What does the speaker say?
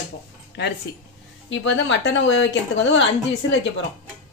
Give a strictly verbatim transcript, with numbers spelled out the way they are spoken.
அரிசி இப்போ வந்து மட்டனை உபயோகிக்கிறதுக்கு வந்து ஒரு அஞ்சு விசில் வைக்க போகிறோம்.